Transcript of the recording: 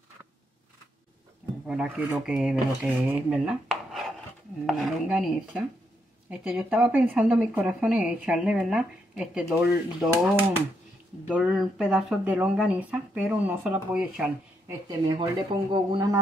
Por aquí lo que es, ¿verdad? Mi longaniza. Yo estaba pensando en mis corazones echarle, ¿verdad? Dos pedazos de longaniza, pero no se las voy a echar. Mejor le pongo una nada.